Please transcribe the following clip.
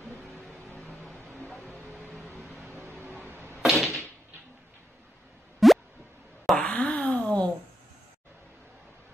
Wow!